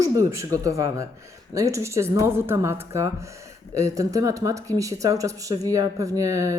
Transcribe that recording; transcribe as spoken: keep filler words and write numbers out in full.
Były przygotowane. No i oczywiście znowu ta matka. Ten temat matki mi się cały czas przewija, pewnie.